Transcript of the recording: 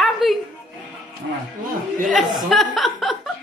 Hein? Ah, apelação.